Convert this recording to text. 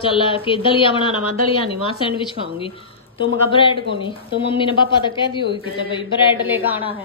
चल के दलिया बनाना, वहाँ दलिया नहीं, वहाँ सैंडविच खाऊंगी। तो मैं कहा ब्रेड को नहीं, तो मम्मी ने पापा तक कह दी होगी कि भाई ब्रेड लेकर आना है।